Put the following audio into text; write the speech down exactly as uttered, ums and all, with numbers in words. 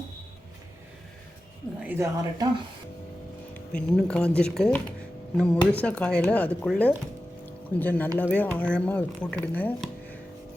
இது ஆறட்டும். இன்னும் காஞ்சிருக்கு, இன்னும் முழுசாக காயலை. அதுக்குள்ளே கொஞ்சம் நல்லாவே ஆழமாக போட்டுடுங்க.